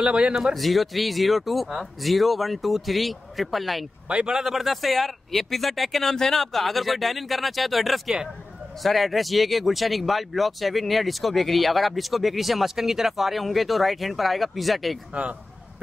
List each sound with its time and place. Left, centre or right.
0.0 s speech: right
0.6 s speech: centre
4.1 s speech: right
4.4 s speech: centre